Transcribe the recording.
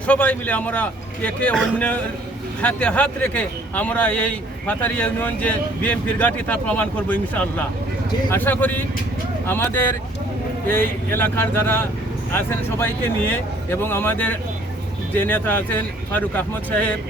সবাই মিলে আমরা একে অন্যের হাতে হাত রেখে আমরা এই পাথারিয়া ইউনিয়ন যে বিএনপির ঘাঁটি তা প্রমাণ করবো ইনশাআল্লাহ। আশা করি আমাদের এই এলাকার যারা আছেন সবাইকে নিয়ে এবং আমাদের যে নেতা আছেন ফারুক আহমদ সাহেব।